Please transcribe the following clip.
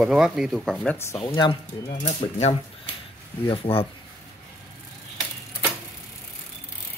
Các bác đi từ khoảng 1m65 đến 1m75 đi là phù hợp.